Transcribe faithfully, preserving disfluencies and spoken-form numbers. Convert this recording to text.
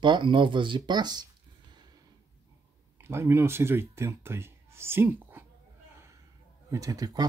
Novas de Paz, lá em mil novecentos e oitenta e cinco, oitenta e quatro.